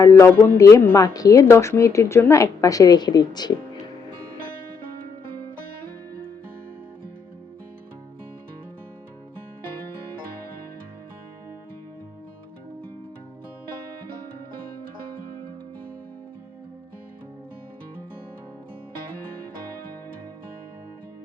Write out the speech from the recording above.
লবণ দিয়ে মাখিয়ে 10 মিনিটের জন্য এক পাশে রেখে দিচ্ছি।